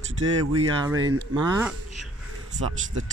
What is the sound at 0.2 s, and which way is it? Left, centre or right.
Speech, right.